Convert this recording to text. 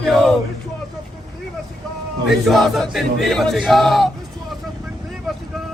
വിശ്വാസത്തിൻ ദീപശിഖ. വിശ്വാസത്തിൻ ദീപശിഖ. വിശ്വാസത്തിൻ ദീപശിഖ.